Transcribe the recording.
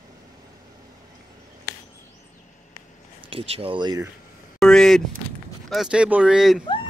Catch y'all later. Read. Last table read.